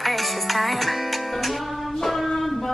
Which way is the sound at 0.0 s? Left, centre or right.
Centre.